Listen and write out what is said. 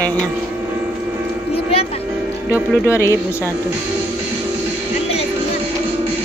Kayaknya. Ini berapa? 22.000 satu. Ambil semua.